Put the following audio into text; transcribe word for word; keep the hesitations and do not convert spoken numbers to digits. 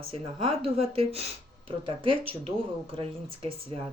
І нагадувати про таке чудове українське свято.